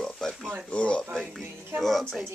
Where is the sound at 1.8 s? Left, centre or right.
Centre.